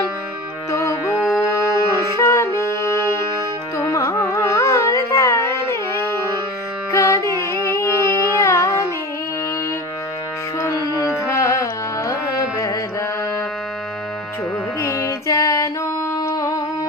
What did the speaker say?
তবু স্বামী তোমার ধ্যানে কাঁদি আমি সন্ধ্যা বেলা, যদি যেন।